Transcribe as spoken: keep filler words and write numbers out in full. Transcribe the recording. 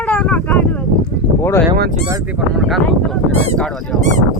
ઘોડો હેમાંશી કાઢતી, પણ મને કાન દુખતો એટલે કાઢવા દેવા.